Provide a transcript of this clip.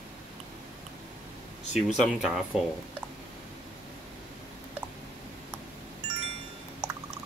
小心假貨。